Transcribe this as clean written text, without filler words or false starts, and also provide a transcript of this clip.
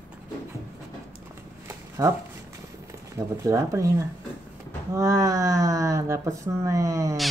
Hop. Dapat berapa nih Hina? Wah, dapat snack.